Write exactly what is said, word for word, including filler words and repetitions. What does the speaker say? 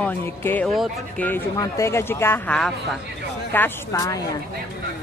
Que outro queijo, manteiga de garrafa, castanha.